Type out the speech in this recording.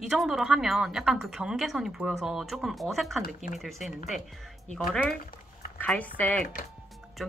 이 정도로 하면 약간 그 경계선이 보여서 조금 어색한 느낌이 들 수 있는데 이거를 갈색 좀